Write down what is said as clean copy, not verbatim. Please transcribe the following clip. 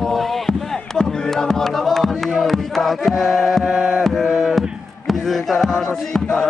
僕らも共に追いかける。自らの力。